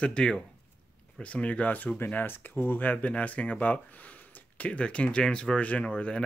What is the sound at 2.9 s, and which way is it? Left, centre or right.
Speech, left.